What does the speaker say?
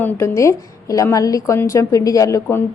ఉంటుంది. ఇలా మళ్ళీ కొంచెం పిండి చల్లుకుంటూ.